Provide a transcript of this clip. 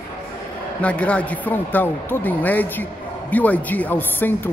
Na grade frontal toda em LED, BYD ao centro.